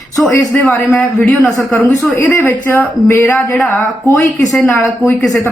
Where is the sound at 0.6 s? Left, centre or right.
Left.